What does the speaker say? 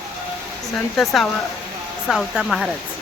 संत सावता Maharaj.